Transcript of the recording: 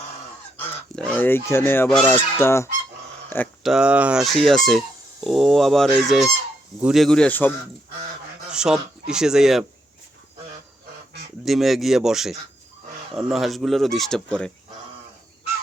এইখানে আবার একটা হাসি আছে, ও আবার এই যে ঘুরে ঘুরে সব সব ইসে যাইয়া ডিমে গিয়ে বসে, অন্য হাঁসগুলোরও ডিস্টার্ব করে।